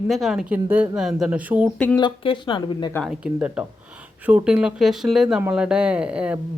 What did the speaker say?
പിന്നെ കാണിക്കുന്നത് എന്താണ്, ഷൂട്ടിംഗ് ലൊക്കേഷനാണ് പിന്നെ കാണിക്കുന്നത് കേട്ടോ. ഷൂട്ടിംഗ് ലൊക്കേഷനിൽ നമ്മളുടെ.